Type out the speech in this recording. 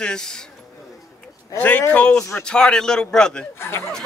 Is J. Cole's retarded little brother.